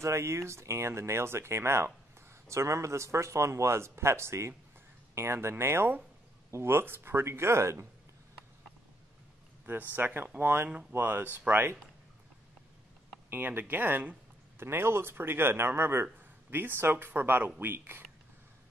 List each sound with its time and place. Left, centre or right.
0.0 s speech: right
9.9 s speech: right
13.3 s speech: right
14.6 s speech: right